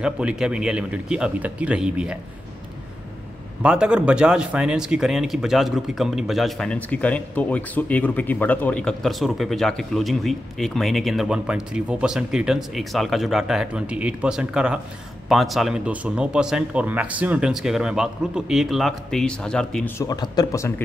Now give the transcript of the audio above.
है Polycab India limited की अभी तक की रही भी है। बात अगर बजाज फाइनेंस की करें, यानी कि बजाज ग्रुप की कंपनी बजाज फाइनेंस की करें, तो 101 रुपये की बढ़त और 7100 रुपये पे जाके क्लोजिंग हुई। एक महीने के अंदर 1.34% के रिटर्न्स, एक साल का जो डाटा है 28% का रहा, 5 साल में 209% और मैक्सिमम रिटर्न्स की अगर मैं बात करूँ तो 1,23,378% के।